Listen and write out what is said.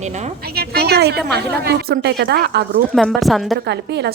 ఎక్కువగా అయితే మహిళా గ్రూప్స్ ఉంటాయి కదా, ఆ గ్రూప్ మెంబర్స్ అందరూ కలిపి ఇలా.